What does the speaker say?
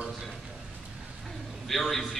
Example. Very few.